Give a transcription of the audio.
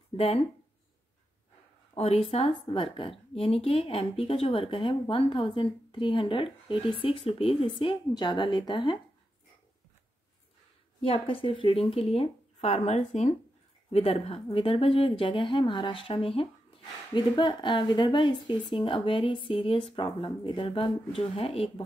Than Orissa worker, यानी कि MP का जो वर्कर है वो 1386 रुपीज़ इससे ज़्यादा लेता है। ये आपका सिर्फ रीडिंग के लिए। फार्मर्स इन विदर्भा, विदर्भा जो एक जगह है महाराष्ट्र में है। Vidarbha is facing a very serious problem. Vidarbha जो है एक